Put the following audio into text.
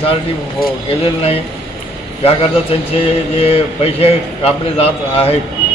SRT केलेलं नाही, त्याकरता त्यांचे जे पैसे कापले जात आहेत.